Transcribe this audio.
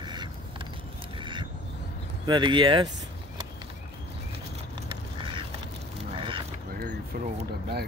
Is that a yes? No, but here you put on that bag.